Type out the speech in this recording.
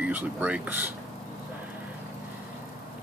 Usually breaks.